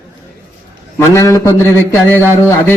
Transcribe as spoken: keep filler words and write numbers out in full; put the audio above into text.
మన్ననలు పొందిన వ్యక్తి అదే గారు అదే.